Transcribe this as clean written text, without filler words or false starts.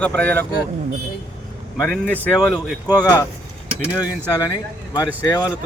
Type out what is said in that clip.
ప్రజలకు మరిన్ని సేవలు ఎక్కువగా వినియోగించాలని, వారి సేవలు.